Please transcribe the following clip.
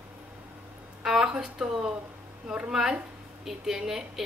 Abajo es todo normal y tiene